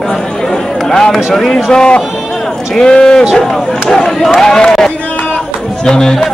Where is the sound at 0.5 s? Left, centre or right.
Centre.